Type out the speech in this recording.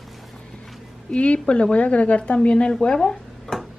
Y pues le voy a agregar también el huevo.